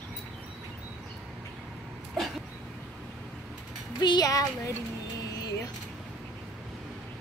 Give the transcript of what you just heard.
Reality.